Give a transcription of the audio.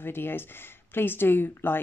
Videos. Please do like.